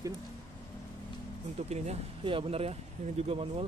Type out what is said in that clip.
Untuk ininya, ya benar ya, ini juga manual.